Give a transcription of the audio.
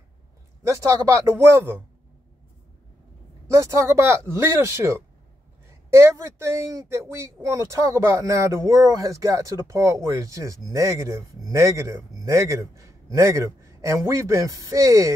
Let's talk about the weather. Let's talk about leadership. Everything that we want to talk about now, the world has got to the part where it's just negative, negative, negative, negative. And we've been fed.